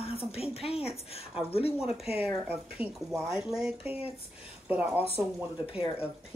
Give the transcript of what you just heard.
Find some pink pants. I really want a pair of pink wide leg pants, but I also wanted a pair of